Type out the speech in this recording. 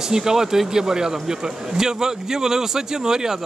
Николай, то и Геба рядом где-то. Где бы на высоте, но рядом.